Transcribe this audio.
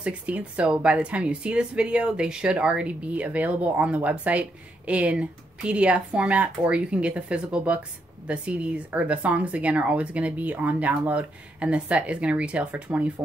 16th, so by the time you see this video, they should already be available on the website in PDF format, or you can get the physical books. The CDs or the songs, again, are always going to be on download, and the set is going to retail for